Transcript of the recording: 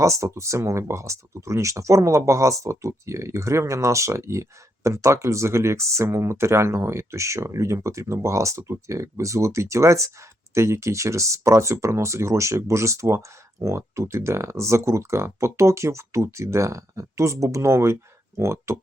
Багатства, тут символи багатства. Тут рунічна формула багатства, тут є і гривня наша, і пентакль взагалі як символ матеріального, і то, що людям потрібно багатство, тут є якби золотий тілець, той, який через працю приносить гроші як божество. От, тут іде закрутка потоків, тут іде туз бубновий. От, тобто